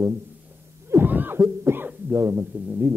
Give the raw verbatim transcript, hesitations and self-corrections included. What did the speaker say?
Government can immediately.